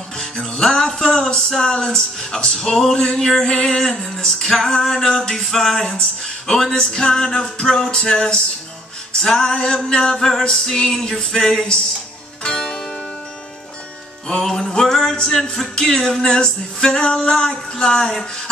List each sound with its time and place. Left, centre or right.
0.2 s music: centre
14.2 s music: centre
14.9 s music: centre
15.1 s music: left